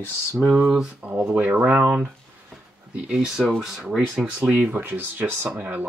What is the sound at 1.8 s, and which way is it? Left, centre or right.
Speech, right.